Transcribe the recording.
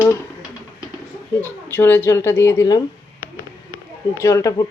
ঝোলের জলটা দিয়ে দিলাম। জলটা ফুট।